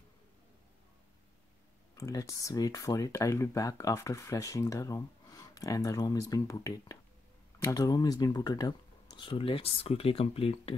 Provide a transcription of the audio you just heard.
So let's wait for it. I'll be back after flashing the ROM and the ROM has been booted. Now the ROM has been booted up. So let's quickly complete.